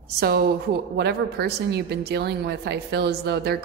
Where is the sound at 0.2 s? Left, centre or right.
Right.